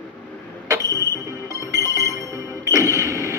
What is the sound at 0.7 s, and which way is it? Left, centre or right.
Fire alarm, right.